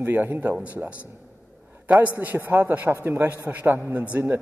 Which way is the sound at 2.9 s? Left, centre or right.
Right.